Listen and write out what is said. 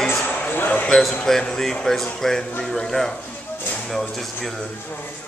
Players who play in the league, players who play in the league right now. And, you know, just get a